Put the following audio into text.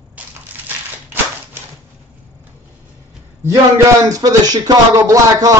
Young Guns for the Chicago Blackhawks.